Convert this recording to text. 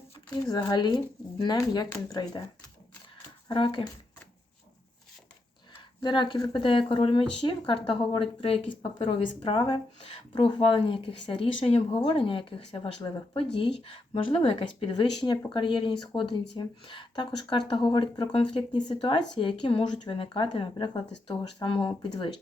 І взагалі днем, як він пройде. Раки. Для раків випадає король мечів. Карта говорить про якісь паперові справи, про ухвалення якихось рішень, обговорення якихось важливих подій, можливо, якесь підвищення по кар'єрній сходинці. Також карта говорить про конфліктні ситуації, які можуть виникати, наприклад, із того ж самого підвищення.